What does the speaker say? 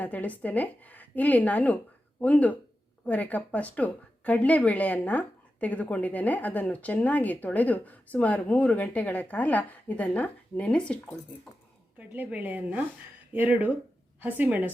ತಿಳಿಸ್ತೇನೆ. ಇಲ್ಲಿ ನಾನು 1.5 ಕಪ್ಪಷ್ಟು ಕಡಲೆಬೇಳೆಯನ್ನು ತೆಗೆದುಕೊಂಡಿದ್ದೇನೆ. ಅದನ್ನು ಚೆನ್ನಾಗಿ ತೊಳೆದು ಸುಮಾರು 3 ಗಂಟೆಗಳ ಕಾಲ ಇದನ್ನು ನೆನೆಸಿಟ್ಕೊಳ್ಬೇಕು. ಕಡಲೆಬೇಳೆಯನ್ನು 2 ಹಸಿಮೆಣಸು.